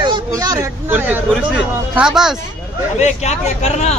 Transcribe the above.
हाँ बस। अबे क्या क्या करना।